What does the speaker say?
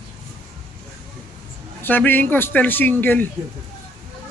Sabihin ko, still single.